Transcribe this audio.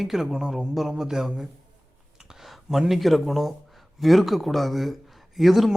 மன்னிக்கிற குணம் ரொம்ப ரொம்ப தேவைங்க. மன்னிக்கிற குணம், வெறுக்கக்கூடாது.